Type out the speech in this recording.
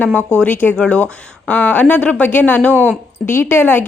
ನಮ್ಮ ಕೋರಿಕೆಗಳು ಅನ್ನೋದ್ರ ಬಗ್ಗೆ ನಾನು ಡೀಟೇಲಾಗಿ.